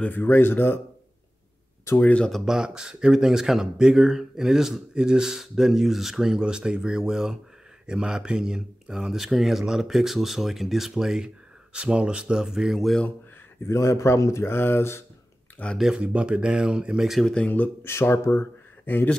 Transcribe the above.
But if you raise it up to where it is out the box, everything is kind of bigger, and it just doesn't use the screen real estate very well, in my opinion. The screen has a lot of pixels, so it can display smaller stuff very well. If you don't have a problem with your eyes, I definitely bump it down. It makes everything look sharper, and you just